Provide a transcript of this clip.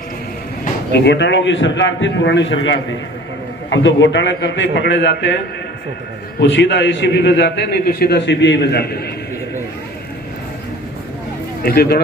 तो घोटालों की सरकार थी, पुरानी सरकार थी। अब तो घोटाले करते ही पकड़े जाते हैं, वो सीधा एसीबी में जाते हैं, नहीं तो सीधा सीबीआई में जाते हैं। इसलिए थोड़ा।